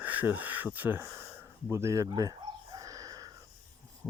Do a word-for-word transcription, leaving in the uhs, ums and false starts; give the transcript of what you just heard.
Ще, що це буде якби.